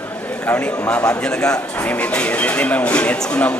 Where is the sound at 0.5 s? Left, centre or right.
Left.